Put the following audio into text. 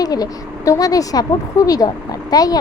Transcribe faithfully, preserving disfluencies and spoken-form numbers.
গেলে তোমাদের সাপোর্ট খুবই দরকার, তাই।